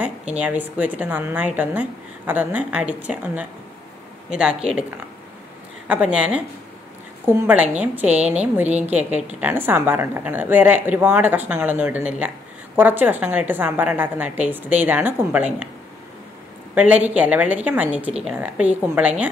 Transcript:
ഇനി ആ വിസ്ക് വെച്ചിട്ട് നന്നായിട്ടൊന്ന് അതൊന്ന് അടിച്ച് ഒന്ന് ഇതാക്കി എടുക്കണം. അപ്പം ഞാൻ കുമ്പളങ്ങയും ചേനയും മുരിങ്ങയ്ക്കയൊക്കെ ഇട്ടിട്ടാണ് സാമ്പാർ ഉണ്ടാക്കുന്നത്. വേറെ ഒരുപാട് കഷ്ണങ്ങളൊന്നും ഇടുന്നില്ല, കുറച്ച് കഷ്ണങ്ങളിട്ട് സാമ്പാർ ഉണ്ടാക്കുന്ന ടേസ്റ്റ്. ഇതാണ് കുമ്പളങ്ങ, വെള്ളരിക്കയല്ല, വെള്ളരിക്ക മഞ്ഞിച്ചിരിക്കണത്. അപ്പോൾ ഈ കുമ്പളങ്ങ